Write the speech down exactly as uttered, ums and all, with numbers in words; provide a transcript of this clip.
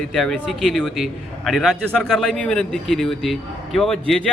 त्यावेळेस ही केली होती आणि राज्य सरकारलाही मी विनंती केली होती की बाबा जे जे.